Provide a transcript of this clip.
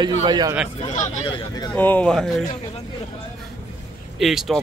भाई आ गए। ओ भाई एक स्टॉप।